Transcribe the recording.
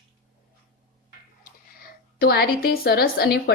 તો આ રીતે સરસ અને